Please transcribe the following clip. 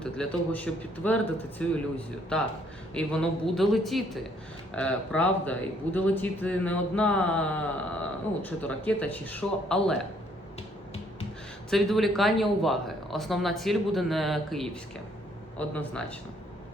Для того, щоб підтвердити цю ілюзію. Так, і воно буде летіти. Правда, і буде летіти не одна, ну, чи то ракета, чи що, але це відволікання уваги. Основна ціль буде не київське, однозначно.